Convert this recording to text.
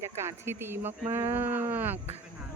รยากาศที่ดีมากๆ